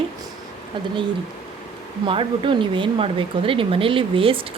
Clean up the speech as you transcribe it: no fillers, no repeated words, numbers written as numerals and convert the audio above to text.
ಅದನ್ನು ಈ ರೀತಿ ಮಾಡಿಬಿಟ್ಟು ನೀವೇನು ಮಾಡಬೇಕು ಅಂದರೆ, ನಿಮ್ಮ ಮನೇಲಿ ವೇಸ್ಟ್.